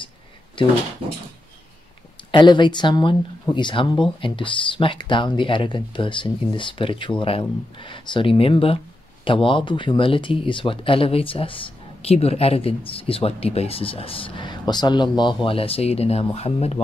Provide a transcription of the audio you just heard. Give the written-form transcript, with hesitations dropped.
To elevate someone who is humble and to smack down the arrogant person in the spiritual realm. So remember, tawadu, humility, is what elevates us. Kibr, arrogance, is what debases us. Wa sallallahu ala Sayyidina Muhammad.